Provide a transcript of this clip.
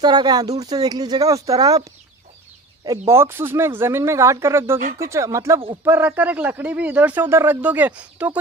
तरह का, यहाँ दूर से देख लीजिएगा, उस तरह एक बॉक्स उसमें एक ज़मीन में गाड़ कर रख दोगे, कुछ मतलब ऊपर रखकर एक लकड़ी भी इधर से उधर रख दोगे तो।